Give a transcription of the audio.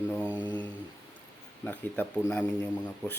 Nung nakita po namin yung mga post.